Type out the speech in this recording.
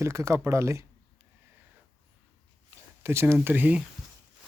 Silk कापड आलं आहे. त्याच्यानंतर ही.